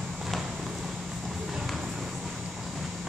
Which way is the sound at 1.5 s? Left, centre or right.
Centre.